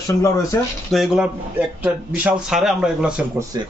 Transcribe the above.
গুলো রয়েছে, তো এগুলা একটা বিশাল ছাড়ে আমরা এগুলা সেল করছি।